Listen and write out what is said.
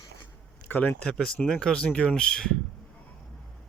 Kalenin tepesinden Kars'ın görünüşü.